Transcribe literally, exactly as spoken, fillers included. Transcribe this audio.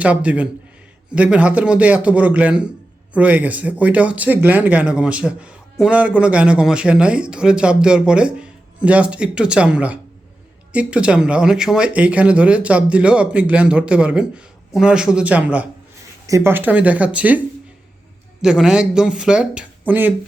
চাপ দিবেন, দেখবেন হাতের মধ্যে এত বড় গ্ল্যান্ড রয়ে গেছে, ওইটা হচ্ছে গ্ল্যান্ড গাইনোকমাসিয়া। ওনার কোনো গাইনোকমাসিয়া নাই। ধরে চাপ দেওয়ার পরে জাস্ট একটু চামড়া, একটু চামড়া, অনেক সময় এইখানে ধরে চাপ দিলেও আপনি গ্ল্যান্ড ধরতে পারবেন, ওনার শুধু চামড়া। এই পাশটা আমি দেখাচ্ছি, দেখুন একদম ফ্ল্যাট। উনি।